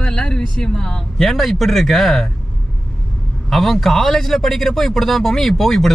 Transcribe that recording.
எல்லாம் ஒரு விஷயமா? ஏன்டா இப்படி இருக்க? அவன் காலேஜ்ல படிக்கிறப்போ இப்படிதான் போமே, இப்போ இப்படி.